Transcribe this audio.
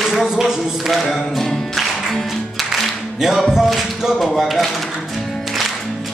Już rozłożył stragan, nie obchodzi go bałagan.